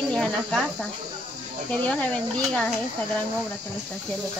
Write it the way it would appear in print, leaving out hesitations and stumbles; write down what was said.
En la casa. Que Dios le bendiga esta gran obra que le está haciendo.